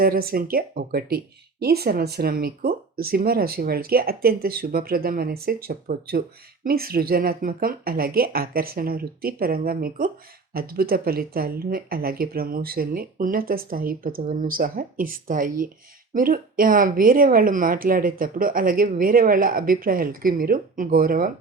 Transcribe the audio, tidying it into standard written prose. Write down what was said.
సంఖ్య 1. ఈ సంవత్సరం మీకు సింహరాశి వాళ్ళకి అత్యంత శుభప్రదం అనేసి చెప్పొచ్చు. మీ సృజనాత్మకం అలాగే ఆకర్షణ వృత్తిపరంగా మీకు అద్భుత ఫలితాలను అలాగే ప్రమోషన్ని, ఉన్నత స్థాయి పదవులను సహా ఇస్తాయి. మీరు వేరే వాళ్ళు మాట్లాడేటప్పుడు అలాగే వేరే వాళ్ళ అభిప్రాయాలకి మీరు గౌరవం.